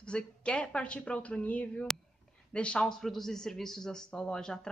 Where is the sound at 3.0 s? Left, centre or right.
Centre.